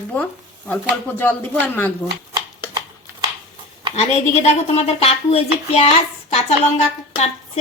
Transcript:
অল্প অল্প জল দিব আর মাখবো। আর এইদিকে দেখো তোমাদের কাকু এই যে পেঁয়াজ কাঁচা লঙ্কা কাটছে।